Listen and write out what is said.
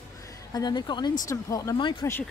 And then they've got an Instant Pot. Now my pressure